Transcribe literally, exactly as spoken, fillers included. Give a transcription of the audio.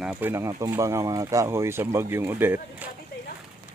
Napoy nangatumba nga mga kahoy sa bagyong Odette.